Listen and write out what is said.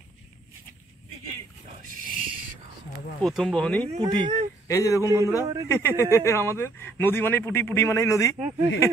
প্রথম বহনি পুঁটি। এই যে দেখুন বন্ধুরা, আমাদের নদী মানে পুঁটি, পুঁটি মানেই নদী।